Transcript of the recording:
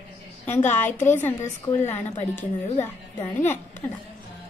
ഞാൻ ഗായത്രി സെൻട്രൽ സ്കൂളിലാണ് പഠിക്കുന്നത്. ഇതാണ് ഞാൻ കണ്ട.